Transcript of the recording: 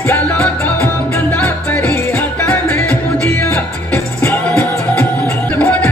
गालो गो गंदा परी हाथा में पूंजिया।